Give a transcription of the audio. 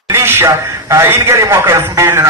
Lisha. Hii ni gari mwaka 2000.